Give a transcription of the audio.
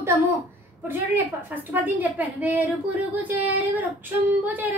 ఇప్పుడు చూడండి, ఫస్ట్ పద్యం చెప్పాను. వేరు పురుగు చేరి వృక్షంబు.